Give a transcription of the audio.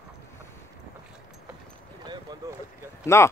Na.